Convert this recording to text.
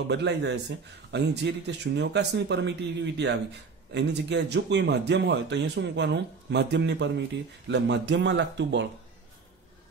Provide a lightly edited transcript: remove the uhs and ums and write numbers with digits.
બદલાઈ જાય છે. અહીં જે રીતે શૂન્યાવકાશની પરમિટિવિટી આવી, એની જગ્યાએ જો કોઈ માધ્યમ હોય તો અહીંયા શું મૂકવાનું? માધ્યમની પરમિટિવિટી, એટલે માધ્યમમાં લાગતું બળ.